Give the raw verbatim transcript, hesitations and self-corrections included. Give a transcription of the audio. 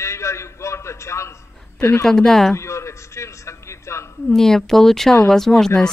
Ты никогда не получал возможность.